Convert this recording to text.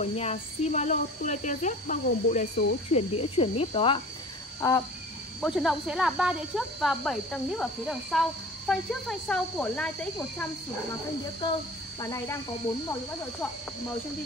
Nhà Shimano Tourney TZ bao gồm bộ đề số chuyển đĩa chuyển líp đó ạ. Bộ chuyển động sẽ là 3 đĩa trước và 7 tầng líp ở phía đằng sau. Phanh trước phanh sau của Line TX 100 sử dụng bằng phanh đĩa cơ. Bản này đang có 4 màu cho các lựa chọn. Màu trên.